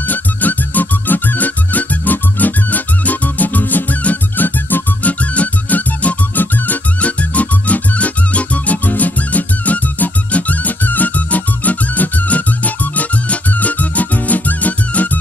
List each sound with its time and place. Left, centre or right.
0.0 s music: left
5.2 s music: left